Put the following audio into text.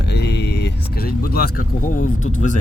І скажіть, будь ласка, кого ви тут везете?